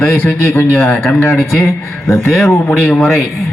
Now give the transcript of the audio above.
தயவு செஞ்சு கொஞ்சம் கண்காணித்து இந்த தேர்வு முடியும் வரை.